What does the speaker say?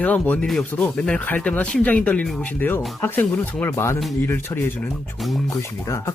제가 뭔 일이 없어도 맨날 갈 때마다 심장이 떨리는 곳인데요. 학생부는 정말 많은 일을 처리해주는 좋은 곳입니다.